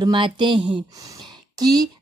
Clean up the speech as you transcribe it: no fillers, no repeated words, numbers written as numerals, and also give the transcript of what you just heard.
फरमाते हैं कि।